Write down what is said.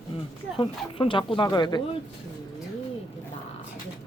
응. 손 잡고 나가야 돼. 옳지. 됐다.